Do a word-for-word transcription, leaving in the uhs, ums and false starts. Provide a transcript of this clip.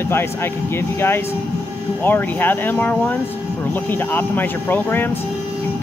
Advice I could give you guys who already have M R ones, who are looking to optimize your programs, you've